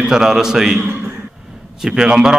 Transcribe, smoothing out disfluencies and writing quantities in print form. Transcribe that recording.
ته رارسوي چې پیغمبر.